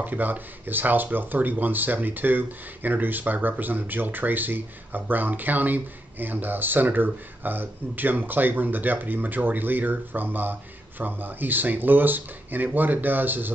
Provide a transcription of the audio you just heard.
To you about is House Bill 3172, introduced by Representative Jill Tracy of Brown County and Senator Jim Clyburn, the Deputy Majority Leader from East St. Louis. And what it does is